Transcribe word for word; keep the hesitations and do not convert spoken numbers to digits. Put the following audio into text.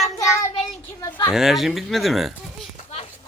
Benimkime bak. Enerjin bitmedi mi?